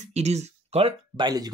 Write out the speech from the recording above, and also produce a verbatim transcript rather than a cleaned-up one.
It is called biological.